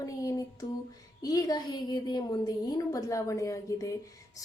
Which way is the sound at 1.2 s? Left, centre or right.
Centre.